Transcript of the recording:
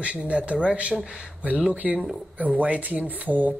Pushing in that direction. We're looking and waiting for